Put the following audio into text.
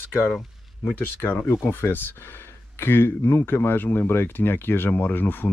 Secaram, muitas secaram. Eu confesso que nunca mais me lembrei que tinha aqui as amoras no fundo.